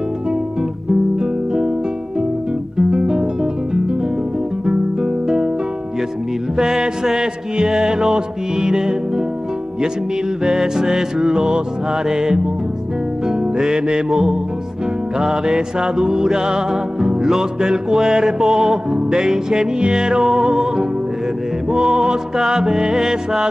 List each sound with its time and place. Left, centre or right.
1.2 s music: centre
2.8 s guitar: centre
4.6 s guitar: centre
6.5 s music: centre
10.4 s music: centre